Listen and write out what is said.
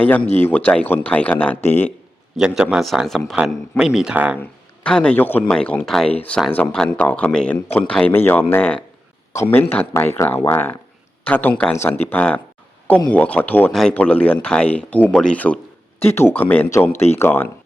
ย่ำยีหัวใจคนไทยขนาดนี้ ยังจะมาสานสัมพันธ์ไม่มีทาง ถ้านายกคนใหม่ของไทยสานสัมพันธ์ต่อเขมร คนไทยไม่ยอมแน่ คอมเมนต์ถัดไปกล่าวว่า ถ้าต้องการสันติภาพ ก้มหัวขอโทษให้พลเรือนไทยผู้บริสุทธิ์ที่ถูกเขมรโจมตีก่อน